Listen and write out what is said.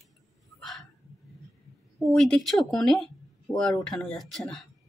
ওই দেখছো কোণে, ও আর ওঠানো যাচ্ছে না।